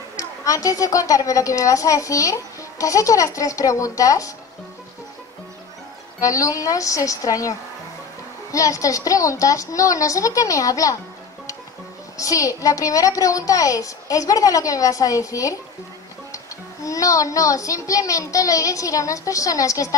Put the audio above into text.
Antes de contarme lo que me vas a decir, ¿te has hecho las tres preguntas? La alumna se extrañó. ¿Las tres preguntas? No, no sé de qué me habla. Sí, la primera pregunta es, ¿es verdad lo que me vas a decir? No, no, simplemente lo oí decir a unas personas que estaban.